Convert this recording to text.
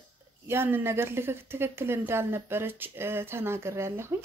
ያንን ነገር ትክክል እንዳልነበረች ተናግሬያለሁኝ።